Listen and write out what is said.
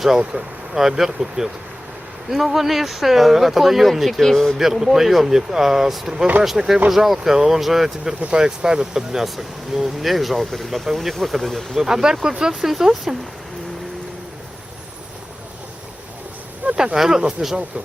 Жалко, а Беркут нет. Ну вони ж Это виконують наемники, якісь Беркут обов'язки. Наемник, а ВВшника его жалко, он же эти Беркута их ставит под мясо. Ну, мне их жалко, ребята, у них выхода нет. Выбора нет. А Беркут зовсім зовсім? Ну так, А ему нас не жалко.